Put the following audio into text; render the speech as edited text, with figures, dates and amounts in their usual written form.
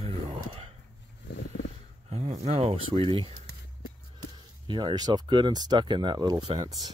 Ooh. I don't know, sweetie. You got yourself good and stuck in that little fence.